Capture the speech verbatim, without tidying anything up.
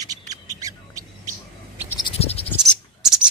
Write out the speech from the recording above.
(no speech)